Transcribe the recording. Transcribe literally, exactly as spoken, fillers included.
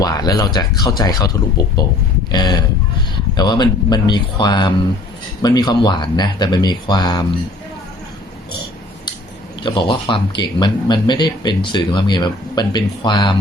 หวานแล้วเราจะเข้าใจเขาทะลุปลุกโป่งเออ แต่ว่ามันมันมีความมันมีความหวานนะ แต่มันมีความ จะบอกว่าความเก่งมันมันไม่ได้เป็นสื่อถึงความเก่งแบบมันเป็นความ